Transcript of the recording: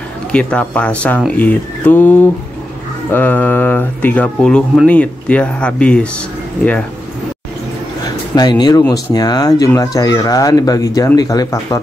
Kita pasang itu 30 menit ya, habis ya. Nah, ini rumusnya, jumlah cairan dibagi jam dikali faktor.